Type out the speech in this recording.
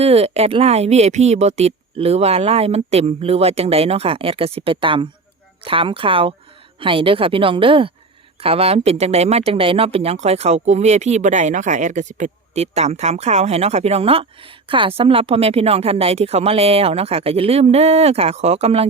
คือแอดไลน์ VIP บ่ติด หรือว่าไลน์มันเต็ม หรือว่าจั่งใดเนาะค่ะ แอดก็สิไปตามถามข่าวให้เด้อค่ะพี่น้องเด้อ ค่ะ ว่ามันเป็นจั่งใดมาจั่งใดเนาะ เป็นหยังค่อยเข้ากลุ่ม VIP บ่ได้เนาะค่ะ แอดก็สิไปติดตามถามข่าวให้เนาะค่ะพี่น้องเนาะ ค่ะ สำหรับพ่อแม่พี่น้องท่านใดที่เข้ามาแล้วเนาะค่ะ ก็อย่าลืมเด้อค่ะ ขอกำลัง